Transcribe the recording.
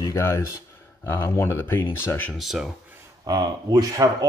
You guys on one of the painting sessions. So, which have